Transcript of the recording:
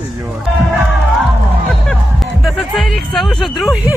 Та за цей рік це вже другий.